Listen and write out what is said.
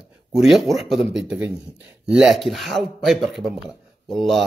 Guryo qurux badan bay degan yihiin, laakiin hal baybar kama maqla, wallahi.